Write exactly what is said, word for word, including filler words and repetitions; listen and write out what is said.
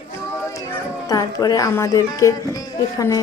তারপরে আমাদেরকে এখানে।